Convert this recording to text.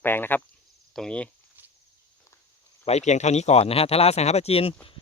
แปลงนะครับ ตรงนี้ ไว้เพียงเท่านี้ก่อนนะฮะทาราสหประจีน